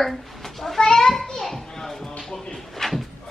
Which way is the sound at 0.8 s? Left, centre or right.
Centre.